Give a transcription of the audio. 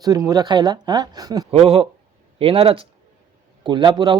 चुरमुरा खायला. हां, हो हो, येणारच. कोल्हापुराहून.